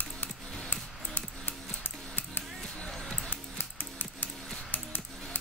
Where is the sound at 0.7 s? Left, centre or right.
Left.